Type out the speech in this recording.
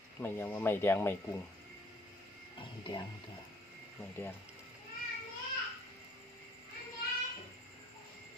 ไม่ยังว่าไม่แดงไม่กรุง แดงตัว ไม่แดง